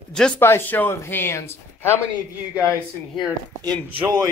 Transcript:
Just by show of hands, how many of you guys in here enjoy